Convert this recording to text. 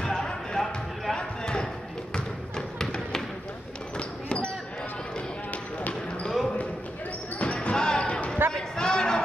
Drop it.